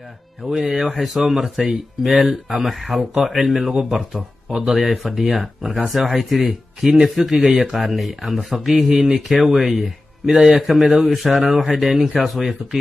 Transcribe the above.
Haweeney waxay soo martay meel ama xalqo cilmi lagu barto oo daday ay fadhiyaan. Markaase waxay tidhi, kiina fiqiga yaqaanay ama faqiihiinni kee weeye? Mid ayaa ka mida u ishaaraan, waxay dhaheen ninkaas weeye.